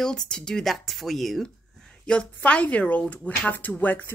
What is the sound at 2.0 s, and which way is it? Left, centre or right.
Speech, centre.